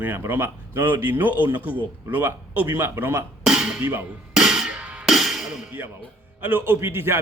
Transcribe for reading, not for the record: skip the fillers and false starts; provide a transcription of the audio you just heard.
ဘယ်တော့မှကျွန်တော်တို့ဒီနို့အုံနှစ်ခုကိုဘလို့မှအုပ်ပြီးမှဘယ်တော့မှမတီးပါဘူး။အဲ့လိုမတီးရပါဘူး။အဲ့လိုအုပ်ပြီးတီးချ။